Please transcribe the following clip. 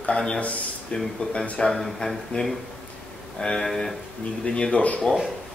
Spotkania z tym potencjalnym chętnym nigdy nie doszło.